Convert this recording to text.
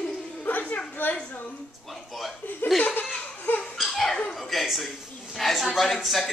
What's your bosom? It's my butt. Okay, so as you're running second.